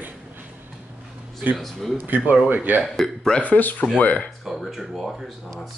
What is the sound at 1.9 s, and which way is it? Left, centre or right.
Speech, right.